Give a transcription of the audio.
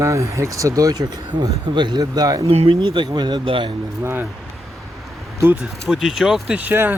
Як садочок виглядає. Ну, мені так виглядає, не знаю. Тут потічок тече.